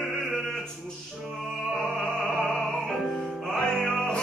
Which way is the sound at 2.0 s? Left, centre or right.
Centre.